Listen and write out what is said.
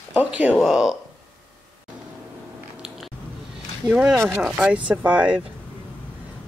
Okay, well, you wanna know how I survive.